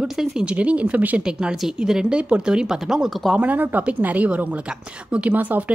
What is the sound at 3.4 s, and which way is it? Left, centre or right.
Speech, right.